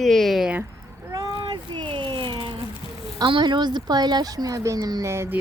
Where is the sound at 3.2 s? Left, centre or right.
Right.